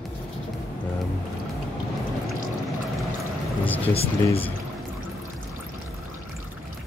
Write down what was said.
He's just lazy.